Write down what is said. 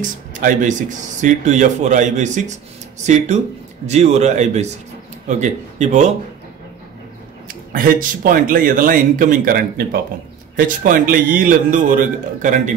I by 6, C to F ஒரு I by 6, C to G ஒரு I by 6. Okay, இப்போது H பாயிண்டில் எதெல்லாம் இன்கமிங் கரண்ட்னு பார்ப்போம். ஹெச் பாயிண்டில் இலேருந்து ஒரு கரண்ட்.